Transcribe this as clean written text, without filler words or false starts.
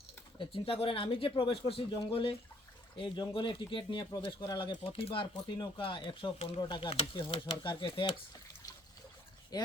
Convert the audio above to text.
চিন্তা করেন, আমি যে প্রবেশ করছি জঙ্গলে, এই জঙ্গলে টিকিট নিয়ে প্রবেশ করা লাগে। প্রতিবার প্রতি নৌকা 115 টাকা দিতে হয় সরকারকে ট্যাক্স।